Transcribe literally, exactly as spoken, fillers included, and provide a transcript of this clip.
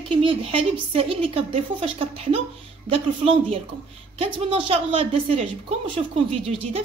كمية الحليب السائل اللي كتضيفوا فاش كطحنوا داك ال flan ديالكم. كنتمنى ان شاء الله ال dessert يعجبكم ونشوفكم فيديو جديدة.